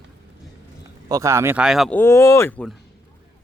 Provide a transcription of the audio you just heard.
พ่อค้าแม่ขายครับ โอ้ย พุ่น